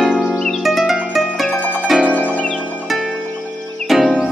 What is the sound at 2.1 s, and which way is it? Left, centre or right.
Music, left.